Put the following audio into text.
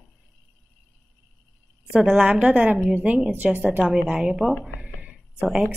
So the lambda that I'm using is just a dummy variable. So x